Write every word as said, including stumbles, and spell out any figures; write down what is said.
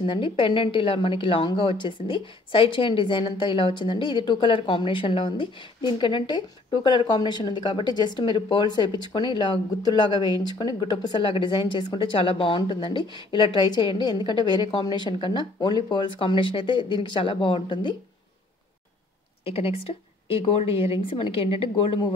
వచ్చిందండి. పెండెంట్ ఇలా మనకి లాంగ్గా వచ్చేసింది. Side chain design అంతా ఇలా వచ్చిందండి. ఇది టూ కలర్ కాంబినేషన్లో ఉంది. దీనికి ఏంటంటే two colour combination ఉంది కాబట్టి జస్ట్ మీరు పర్ల్స్ వేయించుకొని ఇలా గుత్తుల్లాగా వేయించుకొని గుట్టపూసలాగా డిజైన్ చేసుకుంటే చాలా బాగుంటుందండి. ఇలా ట్రై చేయండి, ఎందుకంటే వేరే కాంబినేషన్ కన్నా only pearls combination అయితే దీనికి చాలా బాగుంటుంది. ఇక నెక్స్ట్ ఈ gold ear rings మనకి ఏంటంటే గోల్డ్ మూవ్.